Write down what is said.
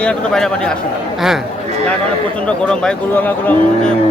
তো বাইরে বাড়ি আসে না। হ্যাঁ। যার কারণে প্রচন্ড গরম ভাই, গরুওয়ালাগুলো।